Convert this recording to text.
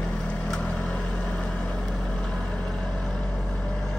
(no speech)